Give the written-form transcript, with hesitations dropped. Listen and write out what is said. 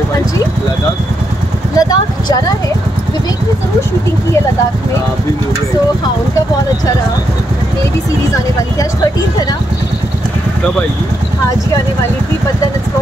हाँ जी। लद्दाख। लद्दाख जाना है। विवेक ने ज़रूर शूटिंग की है लद्दाख में। हाँ, अभी मूवी। सो हाँ, उनका बहुत अच्छा रहा। मेरी भी सीरीज आने वाली थी, आज 13 है ना? कब आएगी? आज ही आने वाली थी, but then it's.